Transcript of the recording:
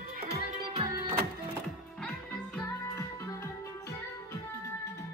Happy birthday, and the star burning tonight.